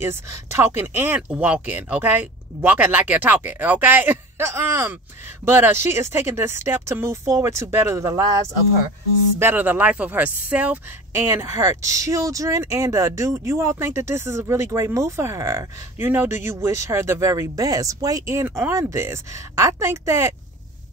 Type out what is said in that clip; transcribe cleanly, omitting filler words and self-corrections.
Is talking and walking, okay? Walking like you're talking, okay? But she is taking this step to move forward to better the lives of her, better the life of herself and her children. And do you all think that this is a really great move for her? You know, do you wish her the very best? Weigh in on this. I think that